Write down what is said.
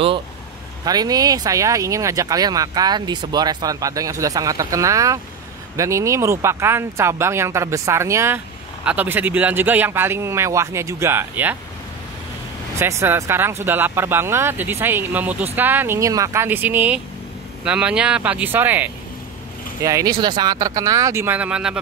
Hari ini saya ingin ngajak kalian makan di sebuah restoran Padang yang sudah sangat terkenal. Dan ini merupakan cabang yang terbesarnya, atau bisa dibilang juga yang paling mewahnya juga ya. Saya sekarang sudah lapar banget, jadi saya memutuskan ingin makan di sini. Namanya Pagi Sore. Ya, ini sudah sangat terkenal di mana-mana.